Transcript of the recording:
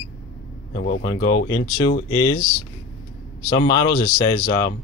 And what we're going to go into is some models, it says